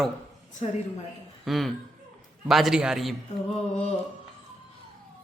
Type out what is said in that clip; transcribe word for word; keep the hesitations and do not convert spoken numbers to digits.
શરીર માટે. હમ બાજરી હારી એમ. હો.